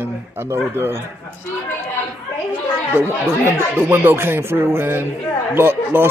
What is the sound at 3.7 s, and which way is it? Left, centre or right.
A man's voice, right.